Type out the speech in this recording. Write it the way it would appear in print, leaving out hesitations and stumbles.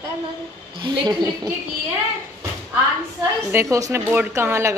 लिख लिख के की है आंसर। देखो उसने बोर्ड कहाँ लगा।